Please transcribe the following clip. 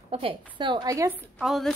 Okay, so I guess all of this